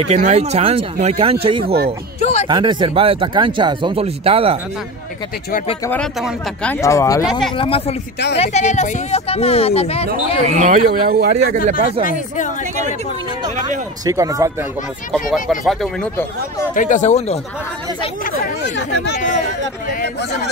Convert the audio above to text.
Es que no hay chance, no hay cancha, hijo. Están reservadas estas canchas, son solicitadas. Es que te echó el pie barata con estas canchas. Son las más solicitadas de aquí del país. No, yo voy a jugar ya, ¿qué le pasa? Sí, cuando falte, cuando falte un minuto. 30 segundos.